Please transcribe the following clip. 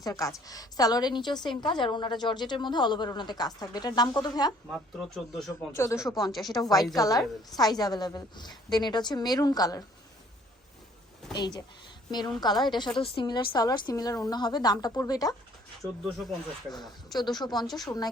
কাজ, সালোয়ারের নিচেও সেম কাজ, আর ওনারা জর্জেটের মধ্যে অল ওভার ওনাতে কাজ থাকবে। এটার দাম কত ভাইয়া? মাত্র 1450। 1450। এটা white colour, size available. দেন এটা হচ্ছে মেরুন কালার, এই যে মেরুন কালার, এটার সাথেও সিমিলার সালোয়ার, সিমিলার ওড়না হবে। দামটা পড়বে এটা 1450 টাকা মাত্র। 1450। ওড়নায়।